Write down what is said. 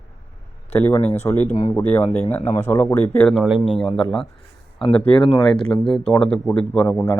தெளிவாக நீங்கள் சொல்லிவிட்டு முன்கூட்டியே வந்தீங்கன்னா நம்ம சொல்லக்கூடிய பேருந்து நிலையம் நீங்கள் வந்துடலாம். அந்த பேருந்து நிலையத்திலேருந்து தோட்டத்துக்கு கூட்டிகிட்டு போகிறதுக்கு உண்டான.